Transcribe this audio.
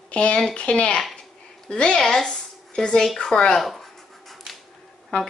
And connect. This is a crow.